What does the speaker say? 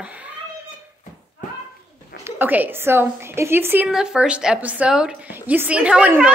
Okay, so if you've seen the first episode, you've seen how annoying.